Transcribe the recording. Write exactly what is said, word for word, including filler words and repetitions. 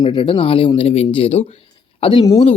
Madrid നാല് ഒന്നിന് win ചെയ്തു. അതിൽ മൂന്ന്.